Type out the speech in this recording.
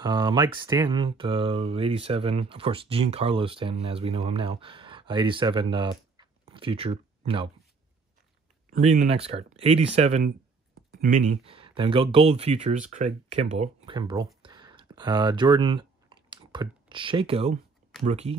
Mike Stanton, 87. Of course, Giancarlo Stanton, as we know him now. 87 future. No. Reading the next card. 87 mini. Then go Gold Futures, Craig Kimbrel. Jordan Pacheco, rookie.